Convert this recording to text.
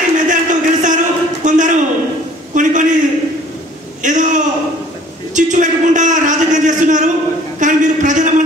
మెజార్టీతో గెలుస్తారు. కొందరు కొన్ని కొన్ని ఏదో చిచ్చు పెట్టుకుంటా రాజకీయం చేస్తున్నారు. కానీ మీరు ప్రజల.